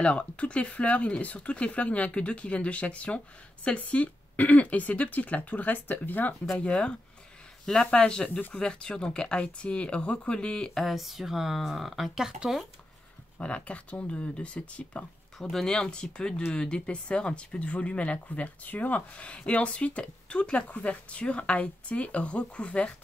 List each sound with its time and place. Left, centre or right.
0.0 s speech: left
6.5 s speech: centre
10.7 s speech: centre
13.4 s speech: left
15.3 s speech: centre; by 19.0 s left
19.1 s speech: left